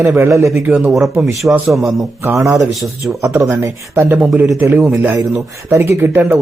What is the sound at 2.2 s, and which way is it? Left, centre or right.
Speech, right.